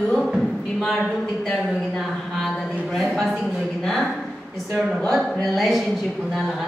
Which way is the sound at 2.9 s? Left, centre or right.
Centre.